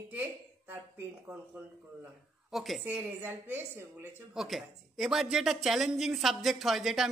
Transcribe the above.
তার pen control করলাম। ওকে। সে result পেয়ে সে বলেছে ভালো আছে। এবার যেটা চ্যালেঞ্জিং সাবজেক্ট হয়, যেটা।